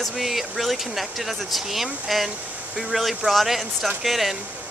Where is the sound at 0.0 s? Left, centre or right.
Centre.